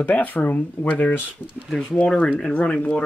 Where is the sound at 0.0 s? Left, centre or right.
Left.